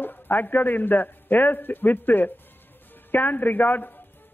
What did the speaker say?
Acted in the haste with scant regard.